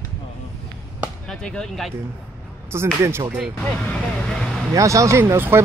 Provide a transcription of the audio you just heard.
那这颗应该，这是你练球的，你要相信你的挥。